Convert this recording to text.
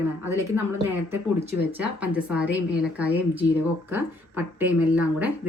അതിലേക്ക് നമ്മൾ നേരത്തെ പൊടിച്ചു വെച്ച പഞ്ചസാരയും ഏലക്കായയും ജീരകവും ഒക്കെ പട്ടയും എല്ലാം കൂടെ.